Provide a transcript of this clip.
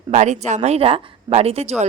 বাড়ির জামাইরা বাড়িতে জল।